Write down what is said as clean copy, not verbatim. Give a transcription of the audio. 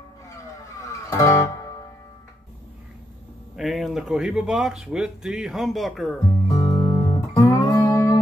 And the Cohiba box with the humbucker.